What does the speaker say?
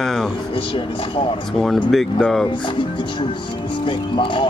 And share this part. It's one of the big dogs. Speak the truth, respect my art.